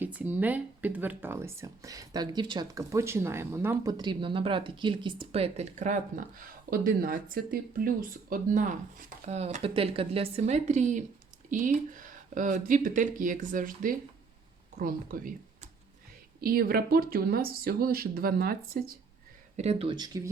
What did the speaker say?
Ці не підверталися. Так, дівчатка, починаємо. Нам потрібно набрати кількість петель кратна 11, плюс одна петелька для симетрії і дві петельки, як завжди, кромкові. І в рапорті у нас всього лише 12 рядочків.